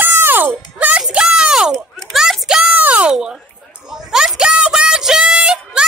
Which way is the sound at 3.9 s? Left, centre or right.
Centre.